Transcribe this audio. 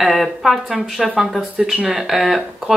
palcem. Przefantastyczny kolor.